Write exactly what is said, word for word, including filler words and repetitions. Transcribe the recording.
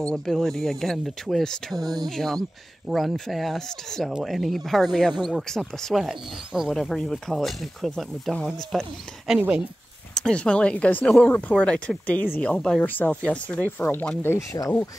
Ability again to twist, turn, jump, run fast. So, and he hardly ever works up a sweat or whatever you would call it, the equivalent with dogs. But anyway, I just want to let you guys know a report. I took Daisy all by herself yesterday for a one-day show.